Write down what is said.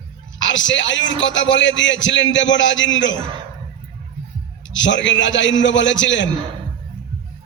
আর সেই আয়ুর কথা বলে দিয়েছিলেন দেবরাজ ইন্দ্র। স্বর্গের রাজা ইন্দ্র বলেছিলেন।